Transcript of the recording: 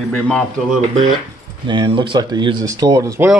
Be mopped a little bit, and looks like they use this toilet as well.